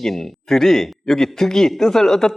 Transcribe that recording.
지식인들이 여기 득이 뜻을 얻었.